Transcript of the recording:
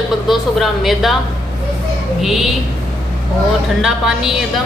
लगभग 200 ग्राम मैदा, घी और ठंडा पानी एकदम।